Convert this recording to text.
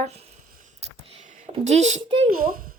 Dziś.